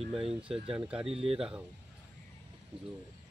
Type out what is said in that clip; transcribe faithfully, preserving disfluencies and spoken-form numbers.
मैं इनसे जानकारी ले रहा हूँ जो।